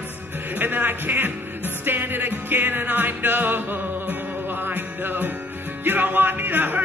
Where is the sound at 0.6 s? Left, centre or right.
Right.